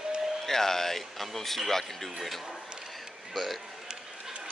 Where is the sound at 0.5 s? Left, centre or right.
Centre.